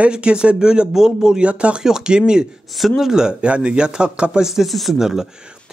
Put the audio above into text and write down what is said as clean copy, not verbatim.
Herkese böyle bol bol yatak yok. Gemi sınırlı. Yani yatak kapasitesi sınırlı.